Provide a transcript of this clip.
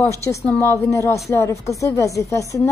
Başçısının müavini Rasilə Arif qızı vəzifəsindən.